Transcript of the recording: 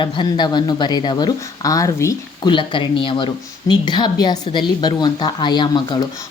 ಪ್ರಬಂಧವನ್ನು ಬರೆದವರು ಆರ್.ವಿ. ಕುಲಕರ್ಣಿಯವರು. ನಿದ್ರಾಭ್ಯಾಸದಲ್ಲಿ ಬರುವಂಥ ಆಯಾಮಗಳು.